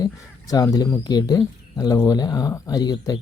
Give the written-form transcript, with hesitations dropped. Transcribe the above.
ചാന്തിൽ മുക്കിയിട്ട് നല്ലപോലെ ആ അരികത്തൊക്കെ.